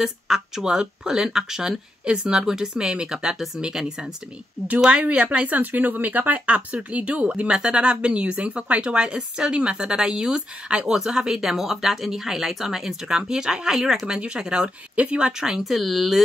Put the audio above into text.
This actual pulling action is not going to smear makeup. That doesn't make any sense to me. Do I reapply sunscreen over makeup? I absolutely do. The method that I've been using for quite a while is still the method that I use. I also have a demo of that in the highlights on my Instagram page. I highly recommend you check it out if you are trying to learn.